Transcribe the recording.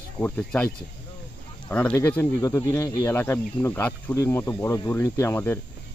করতে চাইছে। আপনারা দেখেছেন বিগত দিনে এই এলাকায় বিভিন্ন গাছ চুরির মতো বড় দুর্নীতি আমাদের।